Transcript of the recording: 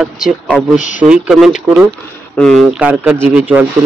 লাগছে অবশ্যই কমেন্ট করো। কার কার জিভে জল।